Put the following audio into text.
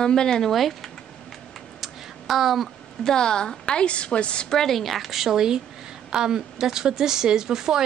But anyway, the ice was spreading actually. That's what this is. Before